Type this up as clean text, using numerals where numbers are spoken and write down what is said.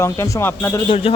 Long time সময় আপনাদেরও ধৈর্য।